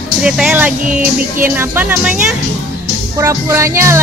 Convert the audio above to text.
Ceritanya lagi bikin apa namanya? Kura-kuranya.